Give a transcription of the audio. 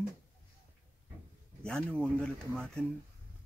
ያንን ወንጌል ጥማትን።